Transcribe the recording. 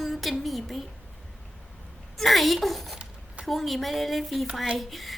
จะหนีไป ไหนโอ้ช่วงนี้ไม่ได้เล่น Free Fire.